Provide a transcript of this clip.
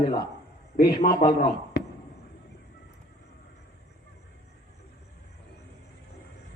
జిల్లా భీష్మ బలరాం.